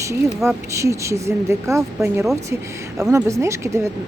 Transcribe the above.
Вапчічі з індика в паніровці. Воно без знижки.